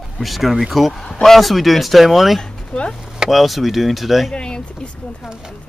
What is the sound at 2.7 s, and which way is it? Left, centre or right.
Chopping, left.